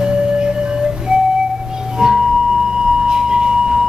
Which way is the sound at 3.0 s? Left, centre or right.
Centre.